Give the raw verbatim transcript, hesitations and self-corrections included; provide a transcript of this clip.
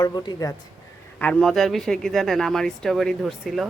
বরবটি গাছ। আর মজার বিষয় কি জানেন, আমার স্ট্রবেরি ধরছিল।